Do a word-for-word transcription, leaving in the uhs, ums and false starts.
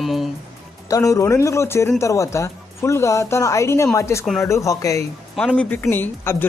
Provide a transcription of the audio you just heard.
తను రోనిన్లో చేరిన తర్వాత ఫుల్గా తన ఐడినే మార్చేసుకున్నాడు హాకై. మనం ఈ పిక్ని అబ్జర్వ్.